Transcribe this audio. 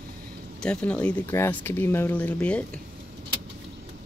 Definitely the grass could be mowed a little bit.